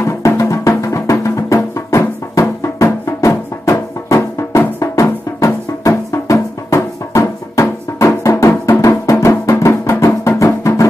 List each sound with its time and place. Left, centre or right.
0.0 s music: left